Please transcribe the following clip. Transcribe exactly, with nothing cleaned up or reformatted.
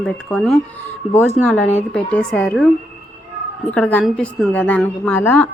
పెట్టుకొని భోజనాలు అనేది పెట్టేశారు. ఇక్కడ కనిపిస్తుంది కదా వెనకమాల.